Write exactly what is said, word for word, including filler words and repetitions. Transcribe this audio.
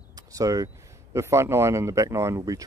So the front nine and the back nine will be